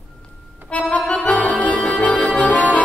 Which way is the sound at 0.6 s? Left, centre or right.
Left.